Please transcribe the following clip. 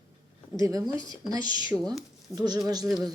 Дивимось, на що дуже важливо.